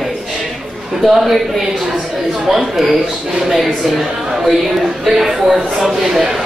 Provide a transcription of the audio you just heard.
Page. The dog-eared page is one page in the magazine where you bring forth something that